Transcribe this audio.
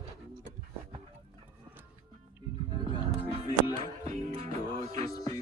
Είναι η αγάπη φυλακή, το έχεις πει.